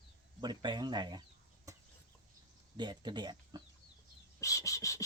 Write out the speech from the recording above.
บ่ได้ไปทางไหน แดดก็แดด